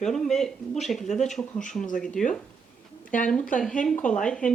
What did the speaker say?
Ve bu şekilde de çok hoşumuza gidiyor. Yani mutlaka hem kolay hem